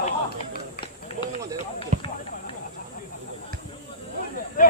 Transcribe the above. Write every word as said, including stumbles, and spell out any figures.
먹는 건 내가 볼게.